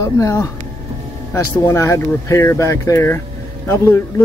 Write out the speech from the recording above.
Up now, that's the one I had to repair back there. I've